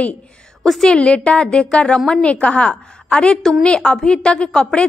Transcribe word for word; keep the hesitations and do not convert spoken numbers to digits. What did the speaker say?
उसे लेटा देखकर रमन ने कहा, अरे तुमने अभी तक कपड़े।